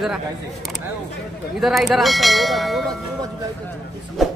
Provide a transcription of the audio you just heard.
इधर आ, इधर आ, इधर आ।